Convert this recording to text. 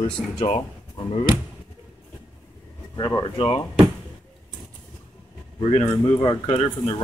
Loosen the jaw, remove it. Grab our jaw. We're going to remove our cutter from the